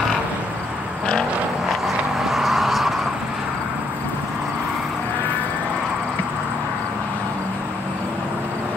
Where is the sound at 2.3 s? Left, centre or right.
Centre.